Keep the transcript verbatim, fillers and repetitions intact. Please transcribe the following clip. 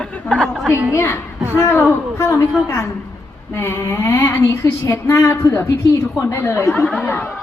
จริงเนี่ยถ้าเราถ้าเราไม่เข้ากันแหมอันนี้คือเช็ดหน้าเผื่อพี่ๆทุกคนได้เลยนะคะเนี่ย